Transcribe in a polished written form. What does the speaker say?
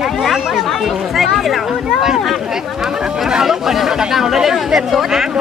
ใช่ที่เรา เอาลงไปมันกระเน่าเลยเด้